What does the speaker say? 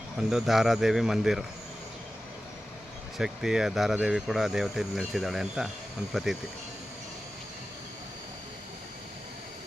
ಒಂದು ಧಾರಾದೇವಿ ಮಂದಿರ, ಶಕ್ತಿಯ ಧಾರಾದೇವಿ ಕೂಡ ದೇವತೆ ಇಲ್ಲಿ ನೆಲೆಸಿದ್ದಾಳೆ ಅಂತ ಒಂದು ಪ್ರತೀತಿ.